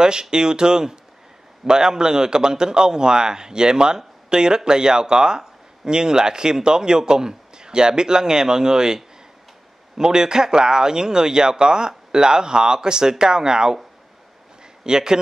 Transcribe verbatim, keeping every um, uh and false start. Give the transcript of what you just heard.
Quraysh yêu thương bởi ông là người có bản tính ôn hòa, dễ mến, tuy rất là giàu có nhưng lại khiêm tốn vô cùng và biết lắng nghe mọi người. Một điều khác lạ ở những người giàu có là ở họ có sự cao ngạo và khinh.